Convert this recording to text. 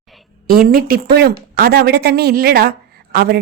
എന്നിട്ടിപ്പോഴും അതവിടെ തന്നെ ഇല്ലടാ. അവരുടെ.